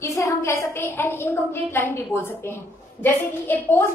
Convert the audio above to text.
इसे हम कह सकते हैं an incomplete line भी बोल सकते हैं। जैसे कि ए पोज।